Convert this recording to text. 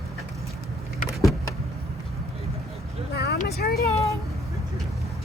My arm is hurting.